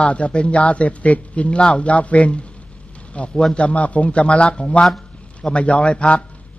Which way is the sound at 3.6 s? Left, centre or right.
Left.